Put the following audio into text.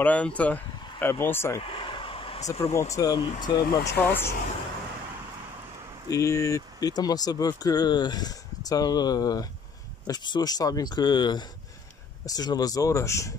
40, é bom sim. É sempre bom ter menos casos. E também saber que as pessoas sabem que essas novas horas.